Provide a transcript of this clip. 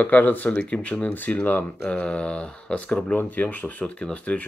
Кажется ли, Ким Чен Ын сильно оскорблен тем, что все-таки на встречу